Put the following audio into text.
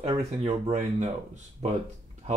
Everything your brain knows, but how